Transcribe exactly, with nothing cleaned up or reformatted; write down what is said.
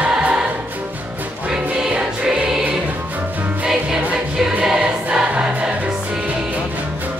Bring me a dream, make him the cutest that I've ever seen.